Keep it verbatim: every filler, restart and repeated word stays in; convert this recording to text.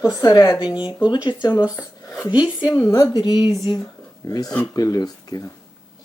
Посередині. Получиться у нас вісім надрізів. Вісім пелюстків.